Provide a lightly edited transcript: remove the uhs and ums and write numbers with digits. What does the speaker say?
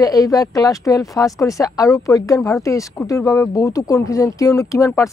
এইবাৰ ক্লাছ 12 পাছ কৰিছে আৰু প্ৰজ্ঞান ভাৰতী স্কুটিৰ বাবে বহুতো কনফিউজন, কিয়নো কিমান।